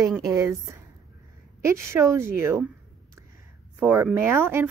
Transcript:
Thing is, it shows you for male and